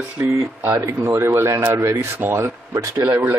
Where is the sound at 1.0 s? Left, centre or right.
Right.